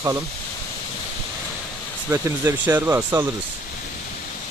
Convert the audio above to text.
Bakalım. Kısmetimizde bir şeyler varsa alırız.